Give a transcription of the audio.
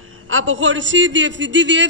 Αποχώρηση Διευθυντή.